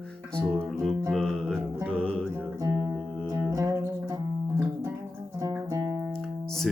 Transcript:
Zorluklara dayanır.